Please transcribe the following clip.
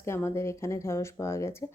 আমাদের এখানে ঢেঁড়স পাওয়া গেছে।